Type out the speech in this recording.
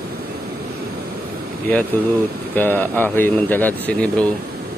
Dia dulu juga ahli menjala di sini, bro.